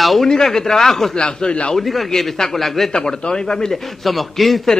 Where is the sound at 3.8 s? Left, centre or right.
Centre.